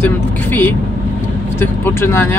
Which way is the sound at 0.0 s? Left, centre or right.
Centre.